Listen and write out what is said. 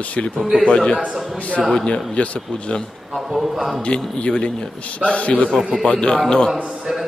Шриле Прабхупаде. Сегодня Вьяса-пуджа, день явления Шрилы Прабхупады, но